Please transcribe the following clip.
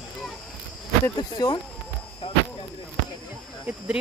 Вот это все. Это.